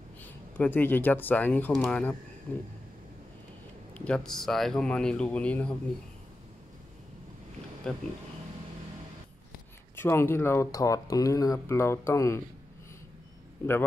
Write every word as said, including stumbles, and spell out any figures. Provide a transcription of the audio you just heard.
เพื่อที่จะยัดสายนี้เข้ามานะครับนี่ ยัดสายเข้ามาในรูนี้นะครับนี่ แป๊บนึง ช่วงที่เราถอดตรงนี้นะครับเราต้อง แบบว่า